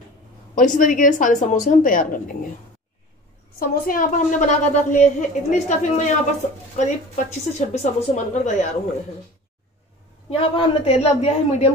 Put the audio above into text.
और इसी तरीके से सारे समोसे हम तैयार कर लेंगे। समोसे यहाँ पर हमने बनाकर रख लिए हैं। इतनी स्टफिंग में यहाँ पर करीब 25 से 26 समोसे बनकर तैयार हुए हैं। यहाँ पर हमने तेल रख दिया है मीडियम।